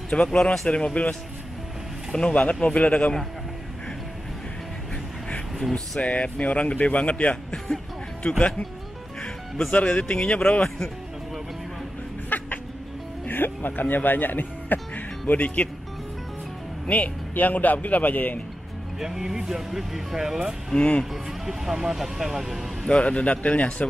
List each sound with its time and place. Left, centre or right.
0.1 s speech: left
2.1 s speech: centre
5.9 s speech: left
7.5 s music: centre
9.2 s music: centre
9.8 s speech: centre
12.3 s cat: left
13.3 s speech: left
16.8 s a man's voice: left
18.9 s speech: centre
20.7 s speech: centre
21.0 s speech: centre
22.8 s speech: left